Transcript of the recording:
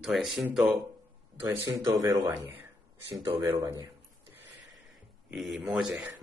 To je Shinto verovanje. Shinto verovanje. I može.